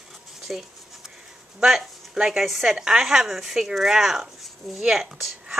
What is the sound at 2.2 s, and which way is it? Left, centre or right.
A woman's voice, centre.